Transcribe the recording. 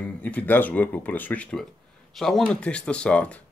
If it does work, we'll put a switch to it. So I want to test this out.